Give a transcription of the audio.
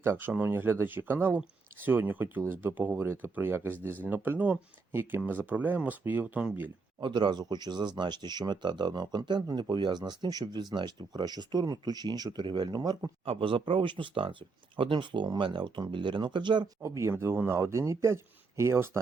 Так, шановні глядачі каналу, сьогодні хотілося б поговорити про якість дизельного пального, яким ми заправляємо свої автомобілі. Одразу хочу зазначити, що мета даного контенту не пов'язана з тим, щоб відзначити в кращу сторону ту чи іншу торгівельну марку або заправочну станцію. Одним словом, у мене автомобіль Renault Kadjar, об'єм двигуна 1,5, і я останній.